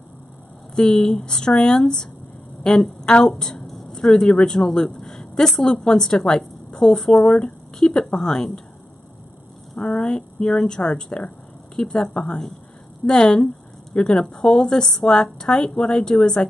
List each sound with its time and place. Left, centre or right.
0.7 s a woman's voice: centre
9.8 s a woman's voice: left